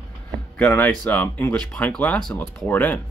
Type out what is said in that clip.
Got a nice English pint glass, and let's pour it in.